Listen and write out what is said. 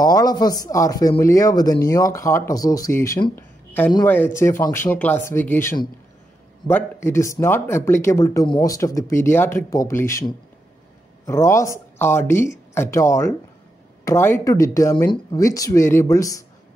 All of us are familiar with the New York Heart Association NYHA functional classification, but it is not applicable to most of the pediatric population. Ross R.D. et al. Tried to determine which variables